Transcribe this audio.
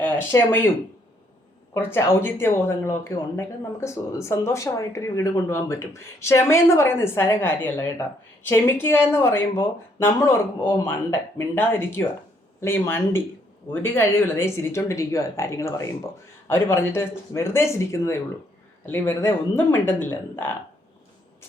ക്ഷമയും കുറച്ച് ഔചിത്യബോധങ്ങളൊക്കെ ഉണ്ടെങ്കിൽ നമുക്ക് സന്തോഷമായിട്ടൊരു വീട് കൊണ്ടുപോകാൻ പറ്റും. ക്ഷമയെന്ന് പറയുന്നത് നിസ്സാര കാര്യമല്ല കേട്ടോ. ക്ഷമിക്കുക എന്ന് പറയുമ്പോൾ നമ്മൾ ഓർക്കും, ഓ മണ്ടൻ, മിണ്ടാതിരിക്കുക, അല്ലെങ്കിൽ മണ്ടി, ഒരു കഴിവില്ല, അതേ ചിരിച്ചോണ്ടിരിക്കുക കാര്യങ്ങൾ പറയുമ്പോൾ. അവർ പറഞ്ഞിട്ട് വെറുതെ ചിരിക്കുന്നതേ ഉള്ളൂ, അല്ലെങ്കിൽ വെറുതെ ഒന്നും മിണ്ടുന്നില്ല, എന്താ.